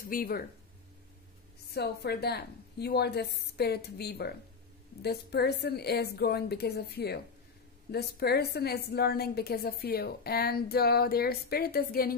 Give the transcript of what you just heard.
Weaver. So for them, you are the spirit weaver. This person is growing because of you. This person is learning because of you, and their spirit is gaining.